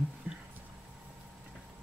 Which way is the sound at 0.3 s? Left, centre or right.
Right.